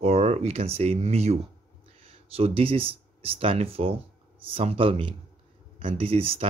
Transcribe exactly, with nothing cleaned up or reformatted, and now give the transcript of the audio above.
Or we can say mu. So this is standing for sample mean and this is.